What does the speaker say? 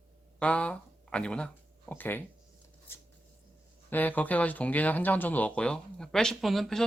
아니구나. 오케이. 네, 그렇게 해가지고 동기는 한 장 정도 넣었고요. 빼실 분은 빼셔도.